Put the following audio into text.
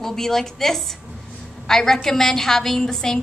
Will be like this. I recommend having the same